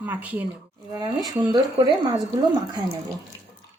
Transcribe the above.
মাখিয়ে নেব। এবার আমি সুন্দর করে মাছগুলো মাখায় নেব।